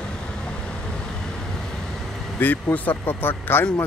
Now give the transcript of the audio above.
Di pusat kota Kain.